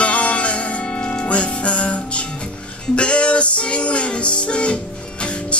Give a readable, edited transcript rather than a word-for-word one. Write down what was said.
Lonely without you, baby, sing me to sleep.